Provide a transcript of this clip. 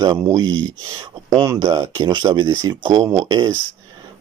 Muy honda que no sabe decir cómo es.